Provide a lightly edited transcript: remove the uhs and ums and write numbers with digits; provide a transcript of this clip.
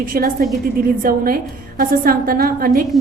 शिक्षेला स्थगिती दिली जाऊ नये असं सांगताना अनेक.